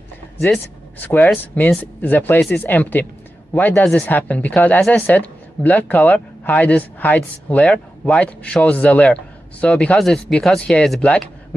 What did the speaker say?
This squares means the place is empty. Why does this happen? Because as I said, black color hides layer, white shows the layer. So because here is black,